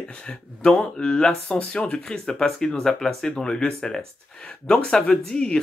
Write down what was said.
Dans l'ascension du Christ, parce qu'il nous a placés dans le lieu céleste. Donc ça veut dire